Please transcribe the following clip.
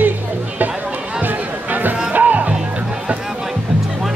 I don't have any. I have like a 20.